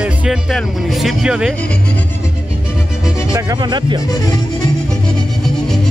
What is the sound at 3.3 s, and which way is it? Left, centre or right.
Speech, centre.